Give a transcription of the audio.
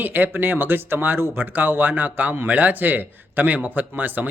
એપને મગજ તમારું ભટકાવવાના કામ મળ્યા છે. તમે મફતમાં સમય.